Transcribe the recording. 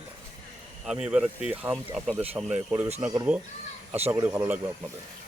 আমি এবার একটি হামদ আপনাদের সামনে পরিবেশনা করব, আশা করি ভালো লাগবে আপনাদের।